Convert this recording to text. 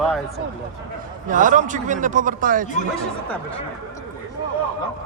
Ні, а Ромчик він не повертається. Вище за тебе чи ні?